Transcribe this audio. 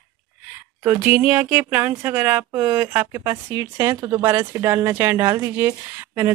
तो जीनिया के प्लांट्स अगर आपके पास सीड्स हैं तो दोबारा से डालना चाहें डाल दीजिए। मैंने